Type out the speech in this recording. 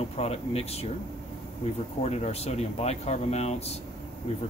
Product mixture. We've recorded our sodium bicarb amounts. We've